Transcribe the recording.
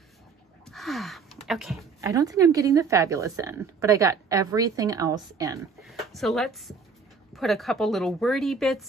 Okay, I don't think I'm getting the fabulous in, but I got everything else in. So let's put a couple little wordy bits.